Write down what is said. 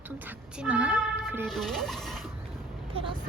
좀 작지만 그래도 테라스.